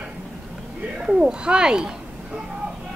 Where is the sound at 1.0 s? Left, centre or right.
Centre.